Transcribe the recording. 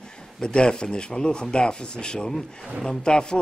באדערפעניש, מלאכים דארף עס נישט האבן, נאר מען דארף.